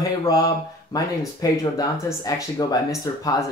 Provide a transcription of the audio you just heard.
Hey Rob, my name is Pedro Dantas. I actually go by Mr.